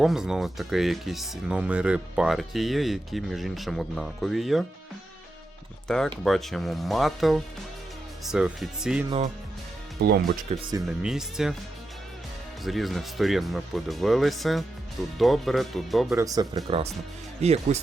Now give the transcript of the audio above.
Знову таки якісь номери партії, які, між іншим, однакові є. Так, бачимо Mattel. Все офіційно. Пломбочки всі на місці. З різних сторін ми подивилися. Тут добре, все прекрасно. І якусь